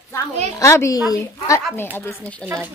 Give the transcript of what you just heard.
Abi. Ah, nee, Abi ist nicht erlaubt.